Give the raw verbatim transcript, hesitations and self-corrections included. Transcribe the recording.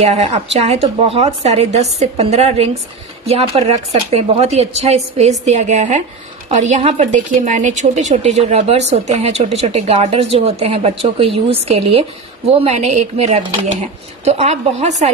है। आप चाहें तो बहुत सारे दस से पंद्रह रिंग्स यहाँ पर रख सकते हैं। बहुत ही अच्छा स्पेस दिया गया है। और यहाँ पर देखिए मैंने छोटे छोटे जो रबर्स होते हैं, छोटे छोटे गार्डर्स जो होते हैं बच्चों के यूज के लिए, वो मैंने एक में रख दिए हैं। तो आप बहुत सारे।